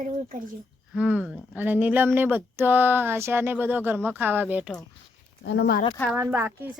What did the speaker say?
જરૂર કરજો. અને નીલમને બધો, આશાને બધો ઘરમાં ખાવા બેઠો અને મારે ખાવાનું બાકી છે.